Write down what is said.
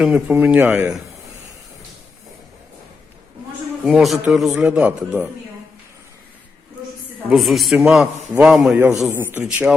Не поміняє. Можемо Можете розглядати, так. Да. Зрозуміло. Прошу сідати. Бо з усіма вами я вже зустрічав.